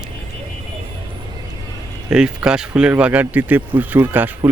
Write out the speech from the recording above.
এই কাশফুলের বাগানটিতে প্রচুর কাশফুল।